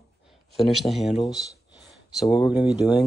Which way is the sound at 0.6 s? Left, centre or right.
Centre.